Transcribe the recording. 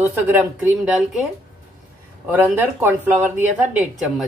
200 ग्राम cream डाल के और अंदर कॉर्नफ्लावर दिया था 1.5 चम्मच।